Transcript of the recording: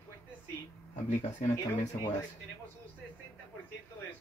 Aplicaciones también se puede hacer.